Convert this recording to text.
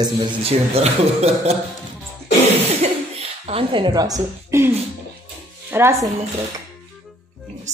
ስመልስልሽ የነበረው። አንተን ራስን መስረቅ።